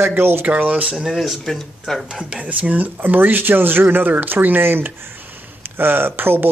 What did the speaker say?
Got gold, Carlos, and it has been it's Maurice Jones-Drew, another three named Pro Bowl.